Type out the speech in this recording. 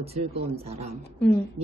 즐거운 사람.